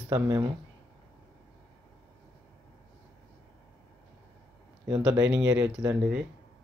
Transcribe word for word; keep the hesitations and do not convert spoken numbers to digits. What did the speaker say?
ఇస్తాం మేము. ఇదంతా డైనింగ్ ఏరియా వచ్చిందండి ఇది.